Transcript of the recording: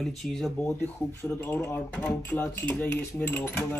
वाली चीज़ है, बहुत ही खूबसूरत और आउट क्लास चीज़ है ये। इसमें लॉक वगैरह।